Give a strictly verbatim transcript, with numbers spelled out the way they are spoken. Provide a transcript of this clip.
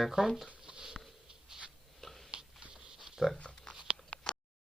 Аккаунт. Так.